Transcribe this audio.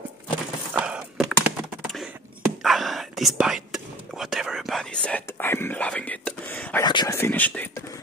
Um, uh, despite what everybody said, I'm loving it. I actually finished it.